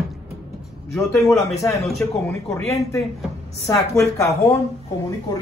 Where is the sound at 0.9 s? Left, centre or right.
Centre.